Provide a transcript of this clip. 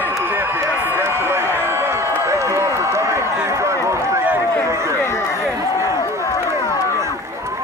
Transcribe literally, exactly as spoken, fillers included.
Champion, congratulations. Thank you all for coming. Please drive home safely. Take care.